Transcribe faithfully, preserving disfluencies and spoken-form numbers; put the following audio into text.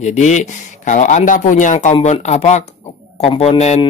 Jadi kalau Anda punya kompon apa komponen.